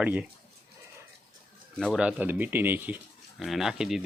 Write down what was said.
વાડીએ નવરા હતા તો બીટી નાખી અને નાખી દીધી.